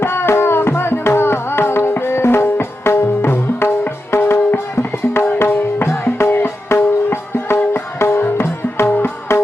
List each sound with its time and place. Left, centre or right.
0.0 s music: left